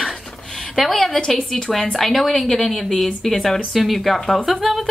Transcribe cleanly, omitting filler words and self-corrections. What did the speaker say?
Then we have the Tasty Twins. I know we didn't get any of these because I would assume you got both of them at